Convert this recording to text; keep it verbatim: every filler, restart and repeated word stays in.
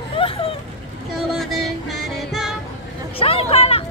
소원을 말해봐. 生日快乐！